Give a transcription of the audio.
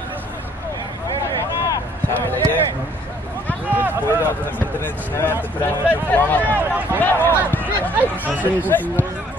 Shamil aka, qo'ydi, internet ishlamayapti, pryamoy efir qilolmadim.